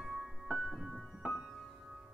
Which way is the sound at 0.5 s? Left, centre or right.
Centre.